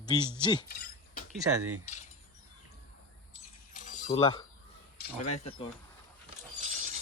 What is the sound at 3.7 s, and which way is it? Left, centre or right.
Keys jangling, left.